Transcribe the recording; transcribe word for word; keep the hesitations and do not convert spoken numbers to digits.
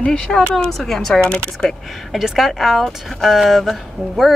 New shadows. Okay, I'm sorry, I'll make this quick. I just got out of work.